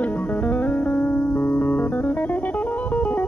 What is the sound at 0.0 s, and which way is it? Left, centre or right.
Music, left.